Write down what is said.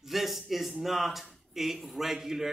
This is not a regular